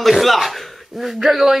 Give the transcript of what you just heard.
The clock. Juggling.